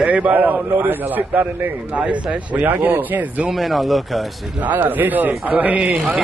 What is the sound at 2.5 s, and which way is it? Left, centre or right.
Speech, right.